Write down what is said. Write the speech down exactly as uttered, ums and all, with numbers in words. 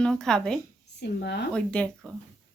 খাবে। সিম্বা। ওই দেখো।